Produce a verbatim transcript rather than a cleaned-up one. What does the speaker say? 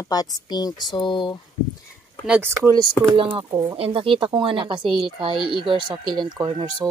Pots pink. So, nag-scroll-scroll lang ako and nakita ko nga naka-sale kay Igor Succulent Corner. So,